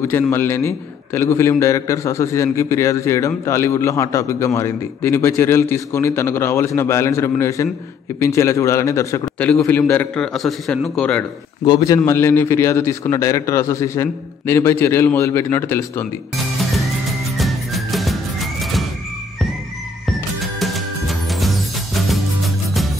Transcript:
Gopichand Malineni Telugu film directors అసోసియేషన్కి ఫిర్యాదు చేయడం టాలీవుడ్లో హాట్ టాపిక్గా మారింది. దీనిపై చర్యలు తీసుకుని తనకు రావాల్సిన బ్యాలెన్స్ రెమ్యునరేషన్ ఇప్పించేలా చూడాలని దర్శకుడు తెలుగు ఫిలిం డైరెక్టర్ అసోసియేషన్ను కోరాడు. గోపీచంద్ మలినేని ఫిర్యాదు తీసుకున్న డైరెక్టర్ అసోసియేషన్ దీనిపై చర్యలు మొదలుపెట్టినట్టు తెలుస్తోంది.